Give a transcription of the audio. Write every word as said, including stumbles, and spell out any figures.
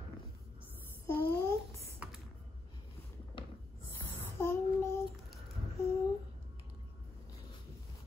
Six, seven,